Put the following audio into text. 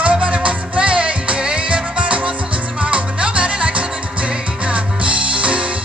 Nobody wants to play. Yeah, everybody wants to live tomorrow, but nobody likes living today. Now.